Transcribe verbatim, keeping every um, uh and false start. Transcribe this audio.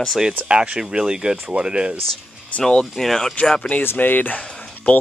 Honestly, it's actually really good for what it is. It's an old, you know, Japanese-made.